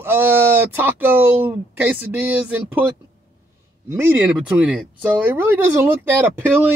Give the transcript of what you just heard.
taco quesadillas and put meat in between it. So it really doesn't look that appealing.